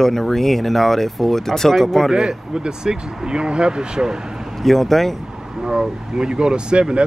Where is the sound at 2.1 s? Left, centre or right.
Right.